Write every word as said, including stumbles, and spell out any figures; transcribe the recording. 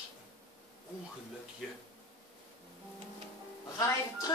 Een ongelukje. We gaan even terug.